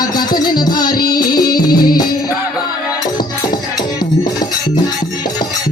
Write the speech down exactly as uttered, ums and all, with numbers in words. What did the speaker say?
ದಾಟ ನಿನ್ನ ದಾರಿ.